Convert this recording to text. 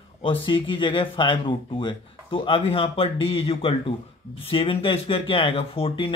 और सी की जगह 5√2 है। तो अब यहाँ पर d is equal to 7 का स्क्वायर क्या आएगा? 49।